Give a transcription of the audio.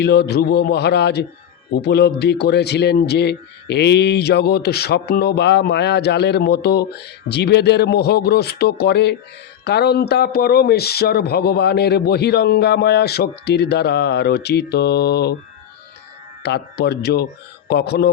ধ্রুব মহারাজ উপলব্ধি করেছিলেন যে এই জগৎ স্বপ্ন বা মায়াজালের মতো জীবেদের মোহগ্রস্ত করে, কারণ তা পরমেশ্বর ভগবানের বহিরঙ্গা মায়া শক্তির দ্বারা রচিত। তাৎপর্য, কখনো।